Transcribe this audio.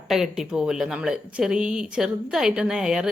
കെട്ടി പോവുമല്ലോ. നമ്മൾ ചെറുതായിട്ടൊന്ന് എയർ.